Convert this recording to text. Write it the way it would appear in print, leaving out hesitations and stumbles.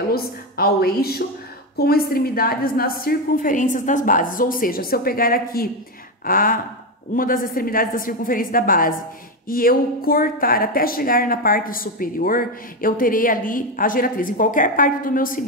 Ao eixo com extremidades nas circunferências das bases. Ou seja, se eu pegar aqui uma das extremidades da circunferência da base e eu cortar até chegar na parte superior, eu terei ali a geratriz. Em qualquer parte do meu cilindro.